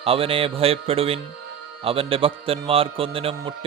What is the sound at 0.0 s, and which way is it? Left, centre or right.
Speech, right.